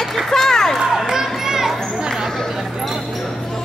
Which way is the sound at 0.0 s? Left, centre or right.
Centre.